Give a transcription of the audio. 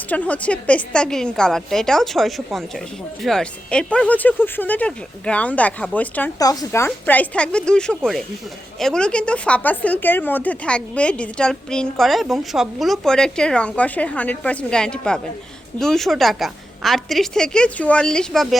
হচ্ছে পেস্তা গ্রিন কালারটা, এটাও 650। এরপর হচ্ছে খুব সুন্দর একটা গ্রাউন্ড দেখাবো, western tops ground, price থাকবে 200 করে। এগুলো কিন্তু ফাপা সিল্কের মধ্যে থাকবে, ডিজিটাল প্রিন্ট করা এবং সবগুলো প্রোডাক্টের রং কষের 100% গ্যারান্টি পাবেন। 200 টাকা, 38 থেকে 44 বা।